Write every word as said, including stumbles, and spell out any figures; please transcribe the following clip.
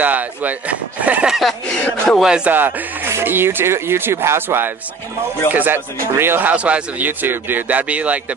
Uh, what was uh, YouTube YouTube Housewives? Because that Real Housewives of YouTube, dude. That'd be like the.